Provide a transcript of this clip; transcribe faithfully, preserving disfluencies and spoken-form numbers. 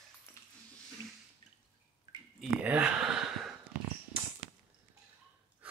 Yeah.